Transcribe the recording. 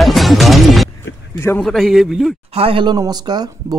মুখত আহি এই বিলু। হাই, হেল্ল', নমস্কাৰ।